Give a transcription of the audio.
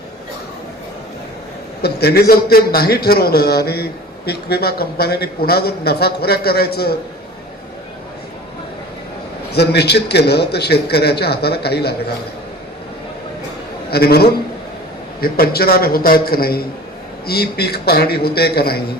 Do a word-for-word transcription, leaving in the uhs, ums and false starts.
पण त्यांनी जर ते नाही ठरवलं आणि पीक विमा कंपन्यांनी पुन्हा जर नफाखोऱ्या करायचं जर निश्चित केलं तर शेतकऱ्याच्या हाताला काही लागणार नाही. आणि म्हणून हे पंचनामे होत आहेत का नाही, ई पीक पाहणी होते का नाही.